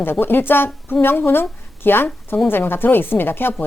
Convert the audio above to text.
되고 일자, 품명, 효능, 기한, 점검자명 다 들어있습니다. 케어포에.